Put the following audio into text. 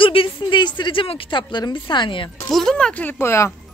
Dur birisini değiştireceğim o kitapların, bir saniye. Buldun mu akrilik boya?